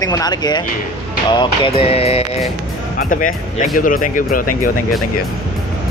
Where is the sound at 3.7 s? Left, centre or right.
Left.